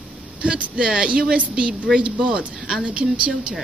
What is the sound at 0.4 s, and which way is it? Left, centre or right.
A woman's voice, right.